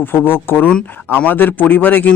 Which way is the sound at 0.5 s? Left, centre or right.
Left.